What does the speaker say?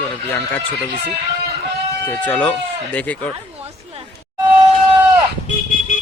মানে প্রিয়াঙ্কার ছোট পিসি। তো চলো দেখে।